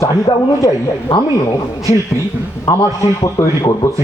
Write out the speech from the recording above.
চাহিদা অনুযায়ী আমিও শিল্পী, আমার শিল্প তৈরি করব।